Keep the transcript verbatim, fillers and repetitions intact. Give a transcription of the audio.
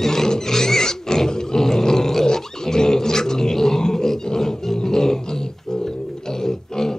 (no speech)